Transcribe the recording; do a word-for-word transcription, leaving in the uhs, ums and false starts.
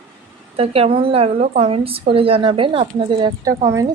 তা কেমন লাগলো কমেন্টস করে জানাবেন। আপনাদের একটা কমেন্টস।